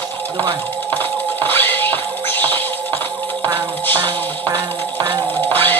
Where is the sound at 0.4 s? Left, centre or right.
Left.